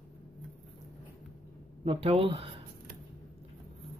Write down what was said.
Noctowl.